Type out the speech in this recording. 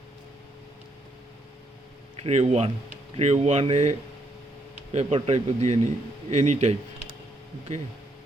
Tray 1, tray ওয়ানে paper টাইপও দিয়ে নিই, এনি টাইপ, ওকে।